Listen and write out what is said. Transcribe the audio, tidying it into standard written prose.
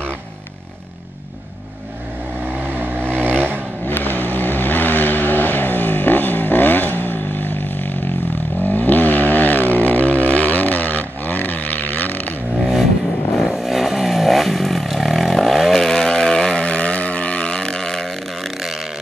(no speech)